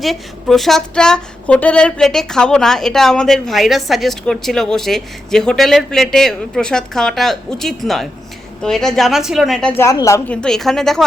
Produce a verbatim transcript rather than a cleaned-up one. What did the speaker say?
যে প্রসাদটা হোটেলের প্লেটে খাবো না, এটা আমাদের ভাইরাস সাজেস্ট করছিল বসে যে হোটেলের প্লেটে প্রসাদ খাওয়াটা উচিত নয়। তো এটা জানা ছিল না, এটা জানলাম। কিন্তু এখানে দেখো।